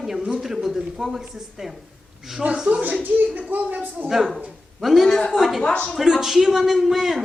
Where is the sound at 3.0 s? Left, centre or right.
Right.